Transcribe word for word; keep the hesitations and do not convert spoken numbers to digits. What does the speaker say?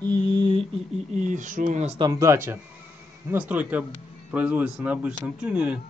И, и, и, и что у нас там дача? Настройка производится на обычном тюнере.